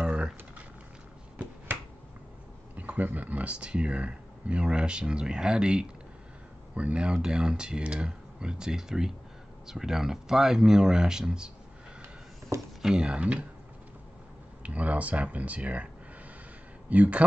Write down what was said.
Our equipment list here. Meal rations, we had 8. We're now down to, what did it say, 3? So we're down to 5 meal rations. And what else happens here? You come